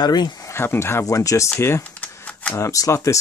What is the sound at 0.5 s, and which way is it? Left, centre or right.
Speech, left.